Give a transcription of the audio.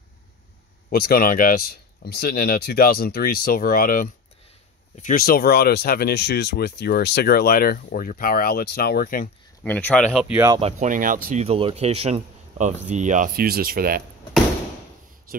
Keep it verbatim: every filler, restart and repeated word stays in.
What's going on, guys? I'm sitting in a two thousand three Silverado. If your Silverado is having issues with your cigarette lighter or your power outlet's not working, I'm gonna try to help you out by pointing out to you the location of the uh, fuses for that. So